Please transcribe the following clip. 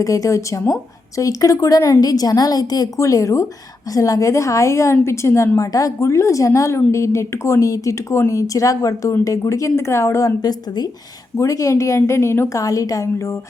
అయితే వచ్చాము. సో ఇక్కడ కూడానండి జనాలు అయితే ఎక్కువ లేరు. అసలు నాకైతే హాయిగా అనిపించింది అనమాట. గుళ్ళో జనాలు ఉండి నెట్టుకొని తిట్టుకొని చిరాకు పడుతూ ఉంటే గుడికి ఎందుకు రావడం అనిపిస్తుంది. గుడికి ఏంటి అంటే నేను ఖాళీ టైంలో.